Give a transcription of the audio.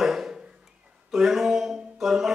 તો એનું કર્મ.